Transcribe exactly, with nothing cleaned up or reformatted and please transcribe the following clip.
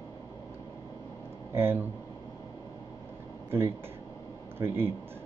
and click create.